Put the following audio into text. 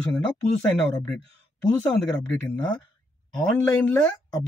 என்னன்னா, புதுசாக என்ன ஒரு அப்டேட், புதுசாக வந்துக்கிற அப்டேட் என்ன, ஆன்லைனில்.